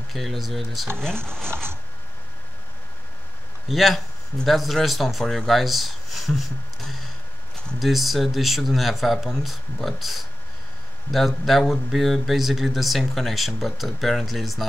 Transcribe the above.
Okay, let's do this again. Yeah, that's Dredgestone for you guys. This shouldn't have happened, but that would be basically the same connection, but apparently it's not.